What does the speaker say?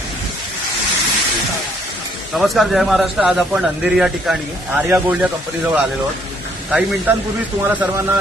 नमस्कार, जय महाराष्ट्र. आज आपण अंधेरी या ठिकाणी आर्या गोल्ड या कंपनीजवळ आलेलो आहोत. काही मिनिटांपूर्वीच तुम्हाला सर्वांना.